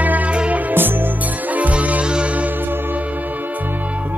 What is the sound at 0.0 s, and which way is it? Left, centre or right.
Music, right.